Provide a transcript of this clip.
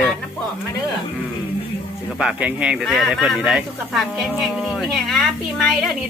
น้ำผอมมาเด้อ สุขภาพแข็งแฮงแท้ๆ ได้เพิ่นนี่ได้ สุขภาพแข็งแฮง อยู่ดีมีแฮง ปีใหม่เด้อนี่